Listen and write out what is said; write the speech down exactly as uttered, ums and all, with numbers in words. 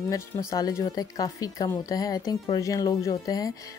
मिर्च मसाले जो होते हैं काफ़ी कम होते हैं। I think Persian लोग जो होते हैं।